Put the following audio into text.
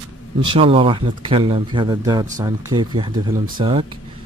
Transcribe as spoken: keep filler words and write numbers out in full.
إن شاء الله راح نتكلم في هذا الدرس عن كيف يحدث الإمساك.